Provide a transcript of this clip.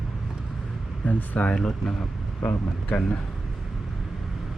ด้านซ้ายรถนะครับ ก็เหมือนกันนะ